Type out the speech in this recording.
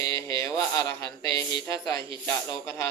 Heva arahantehi. Dasahi ca lokadhātūhi.